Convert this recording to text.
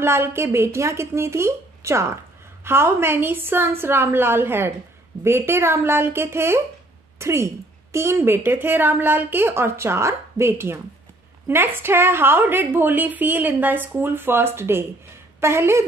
Ramlal के बेटियां कितनी थी? 4। How many sons Ramlal had? बेटे रामलाल के थे 3। 3 बेटे थे रामलाल के और 4 बेटियां। नेक्स्ट है how did Bholi feel in the school first day? पहले